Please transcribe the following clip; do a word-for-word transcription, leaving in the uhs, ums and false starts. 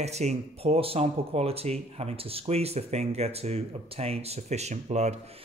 Getting poor sample quality, having to squeeze the finger to obtain sufficient blood.